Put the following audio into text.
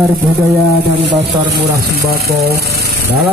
Budaya dan Pasar Murah Sembako dalam.